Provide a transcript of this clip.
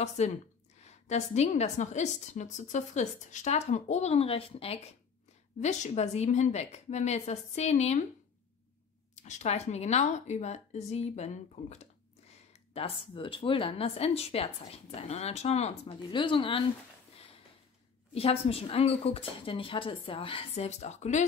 Auch Sinn. Das Ding, das noch ist, nutze zur Frist. Start am oberen rechten Eck, wisch über 7 hinweg. Wenn wir jetzt das C nehmen, streichen wir genau über 7 Punkte. Das wird wohl dann das Entsperrzeichen sein. Und dann schauen wir uns mal die Lösung an. Ich habe es mir schon angeguckt, denn ich hatte es ja selbst auch gelöst.